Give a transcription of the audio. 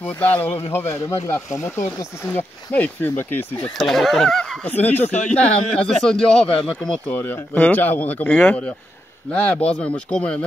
Volt nála valami haverja, meglátta a motort, azt mondja, melyik filmbe készített fel a motort? Azt mondja, csak nem, ez azt mondja a havernak a motorja, vagy a csávónak a motorja. Ne, bazd meg, most komolyan.